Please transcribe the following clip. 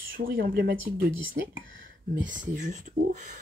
Souris emblématique de Disney. Mais c'est juste ouf.